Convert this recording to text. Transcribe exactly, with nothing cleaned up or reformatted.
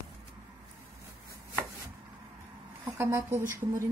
Пока морковочка маринируется.